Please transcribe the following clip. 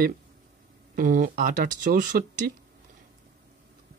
8 8 64।